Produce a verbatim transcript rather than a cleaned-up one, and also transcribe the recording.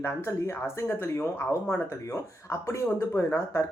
இந்த அஞ்சலி அசிங்கத்திலையும் அவமானத்திலையும் அப்படியே வந்து போயினா.